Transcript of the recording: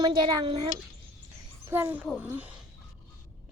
มันจะดังนะครับ เพื่อนผม